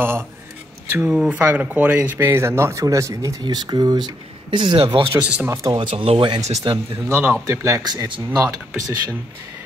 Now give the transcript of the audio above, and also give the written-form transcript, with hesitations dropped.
Two 5¼ inch bays are not toolless, you need to use screws. This is a Vostro system after all, it's a lower end system. It's not an Optiplex, it's not a precision.